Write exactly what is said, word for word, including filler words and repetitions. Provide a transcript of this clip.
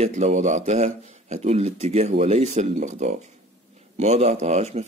لو وضعتها هتقول الاتجاه وليس المقدار، ما وضعتهاش. ما.